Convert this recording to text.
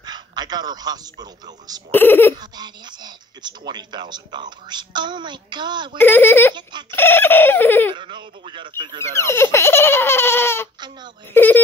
I got her hospital bill this morning. How bad is it? It's $20,000. Oh my God, where did we get that kind of money? I don't know, but we gotta figure that out soon. I'm not worried.